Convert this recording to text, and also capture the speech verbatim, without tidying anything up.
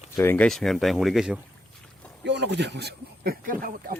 So yun guys, meron tayong huli guys oh. Yun ako dyan. Kalawak.